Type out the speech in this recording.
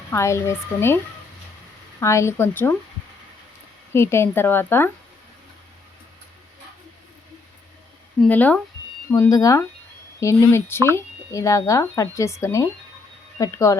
Oil వేసుకుని oil కొంచెం heat అయిన తర్వాత ఇందులో ముందుగా ఎండుమిర్చి ఇలాగా కట్ చేసుకుని పెట్టుకోవాలి.